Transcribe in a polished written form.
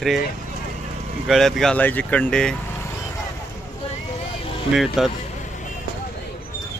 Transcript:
रे गळ्यात घालायचे कंडे मिळतात.